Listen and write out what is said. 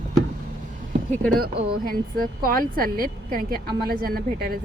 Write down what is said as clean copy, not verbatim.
इकडं ह्यांचं कॉल चाललेत, कारण की आम्हाला ज्यांना भेटायला.